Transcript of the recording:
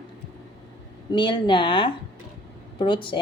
Meal na fruits.